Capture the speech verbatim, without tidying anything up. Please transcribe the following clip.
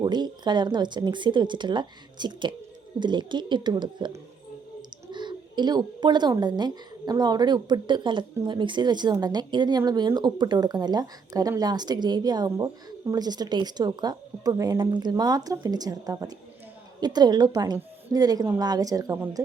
കൂടി കലർന്ന് വെച്ച മിക്സ് ചെയ്ത് വെച്ചിട്ടുള്ള ചിക്കൻ ഇതിലേക്ക് ഇട്ട് കൊടുക്കുക. ഇതിൽ ഉപ്പുള്ളത് കൊണ്ട് തന്നെ, നമ്മൾ ഓൾറെഡി ഉപ്പിട്ട് കല മിക്സ് ചെയ്ത് വെച്ചത് കൊണ്ട് തന്നെ ഇതിന് നമ്മൾ വീണ്ടും ഉപ്പിട്ട് കൊടുക്കുന്നില്ല. കാരണം ലാസ്റ്റ് ഗ്രേവി ആകുമ്പോൾ നമ്മൾ ജസ്റ്റ് ടേസ്റ്റ് നോക്കുക, ഉപ്പ് വേണമെങ്കിൽ മാത്രം പിന്നെ ചേർത്താൽ മതി. ഇത്രയേ ഉള്ളൂ പണി. ഇനി ഇതിലേക്ക് നമ്മൾ ആകെ ചേർക്കാൻ പോകുന്നത്.